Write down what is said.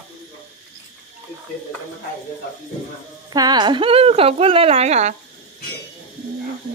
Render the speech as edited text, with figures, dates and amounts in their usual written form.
เสร็จเลยต้องมาไทยเดี๋ยวสาวปีมา ค่ะ ขอบคุณหลาย ๆ ค่ะ